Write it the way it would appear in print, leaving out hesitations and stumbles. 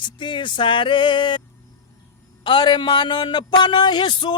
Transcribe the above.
ती सारे. अरे मानन पान हे.